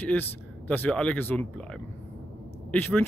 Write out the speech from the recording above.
Ist, dass wir alle gesund bleiben. Ich wünsche